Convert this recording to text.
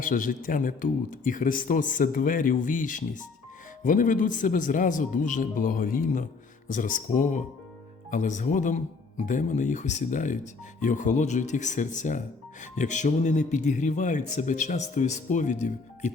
Життя не тут, і Христос – це двері у вічність. Вони ведуть себе зразу дуже благовійно, зразково, але згодом демони їх осідають і охолоджують їх серця, якщо вони не підігрівають себе частою сповіддю і